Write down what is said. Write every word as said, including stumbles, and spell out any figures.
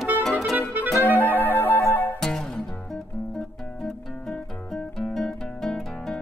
(no speech)